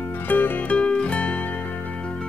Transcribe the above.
(no speech)